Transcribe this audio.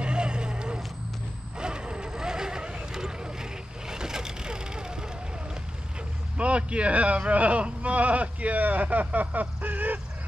Fuck yeah, bro. Fuck yeah.